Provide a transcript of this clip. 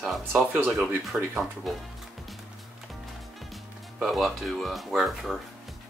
Top. It all feels like it'll be pretty comfortable, but we'll have to wear it for